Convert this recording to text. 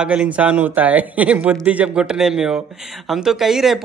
पागल इंसान होता है। बुद्धि जब घुटने में हो। हम तो कही रहे।